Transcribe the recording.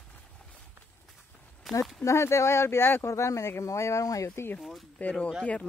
No se te vaya a olvidar acordarme de que me voy a llevar un ayotillo, pero tierno.